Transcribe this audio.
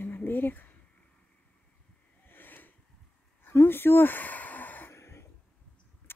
На берег. Ну все.